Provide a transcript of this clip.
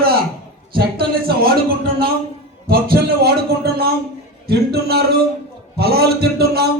చట్టాన్ని వాడుకుంటున్నాం, పక్షుల్ని వాడుకుంటున్నాం, తింటున్నారు, ఫలాలు తింటున్నాం.